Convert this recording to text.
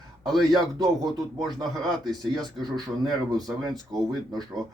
Але як довго тут можна гратися, я скажу, що нерви Зеленського видно, що.